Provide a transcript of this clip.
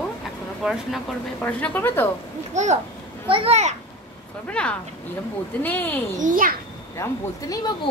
এখনো পড়াশোনা করবে, পড়াশোনা করবে তো? করবে না, এরকম বলতে নেই, এরকম বলতে নেই বাবু।